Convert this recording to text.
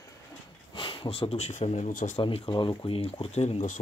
O să duc și femeluța asta mică la locul ei în curte, lângă.